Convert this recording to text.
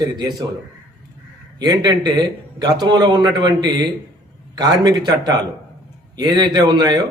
ఈ దేశంలో. ఏంటంటే గతంలో ఉన్నటువంటి కార్మిక చట్టాలు ఏదైతే ఉన్నాయో.